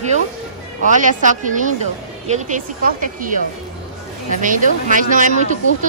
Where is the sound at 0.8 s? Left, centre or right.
Right.